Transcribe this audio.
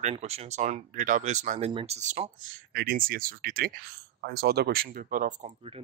Questions on database management system 18CS53. I saw the question paper of computer